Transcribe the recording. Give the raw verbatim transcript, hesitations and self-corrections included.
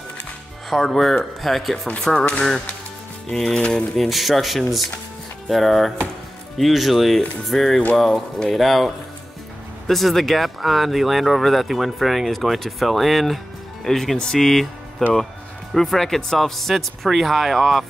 Hardware packet from Front Runner and the instructions that are usually very well laid out. This is the gap on the Land Rover that the wind fairing is going to fill in. As you can see, the roof rack itself sits pretty high off.